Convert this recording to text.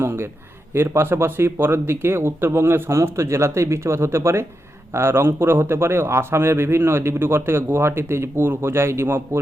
এর পাশাপাশি পরের দিকে উত্তরবঙ্গের সমস্ত জেলাতেই বৃষ্টিপাত হতে পারে, রংপুরে হতে পারে, আসামের বিভিন্ন ডিব্রুগড় থেকে গুয়াহাটি, তেজপুর, হোজাই, ডিমাপুর।